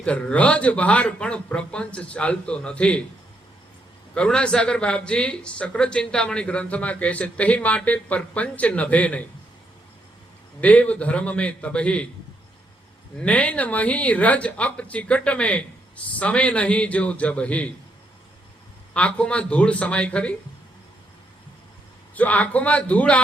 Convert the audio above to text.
રજ બહાર પણ પ્રપંચ ચાલતો નથી. કરુણાસાગર બાપજી સક્ર ચિંતામણી ગ્રંથમાં કહે છે, તેહી માટે પરપંચ નભે નહીં, દેવ ધર્મ મેં તબહી, નૈન મહી રજ અપ ચિકટ મેં સમે નહીં જો જબહી. આંખોમાં ધૂળ સમાય ખરી? જો આંખોમાં ધૂળ